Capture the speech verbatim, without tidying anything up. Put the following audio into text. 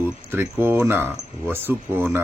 ತ್ರಿಕೋನ ವಸುಕೋನ.